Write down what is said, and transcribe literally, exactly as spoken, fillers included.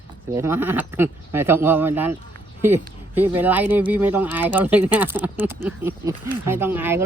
สวยมาก ไม่ต้องว่าวันนั้น พี่พี่ไปไล่นี่พี่ไม่ต้องอายเขาเลยนะ ไม่ต้องอายเขา